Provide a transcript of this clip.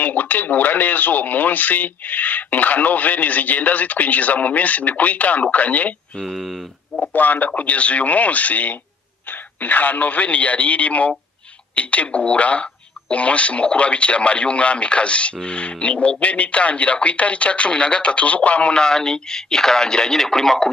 Mu gutegura neza uwo munsi, nka noveni zigenda zitwinjiza mu minsi mikuru itandukanye. Mu Rwanda kugeza uyu munsi nta noveni yari irimo itegura umunsi mukuru wa Bikira Mariya Umwamikazi. Ni noveni itangira ku itariki ya 13 z'ukwa munani, ikarangira nyine kuri.